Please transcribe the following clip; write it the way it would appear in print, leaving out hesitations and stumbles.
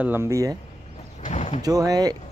लंबी है, जो है।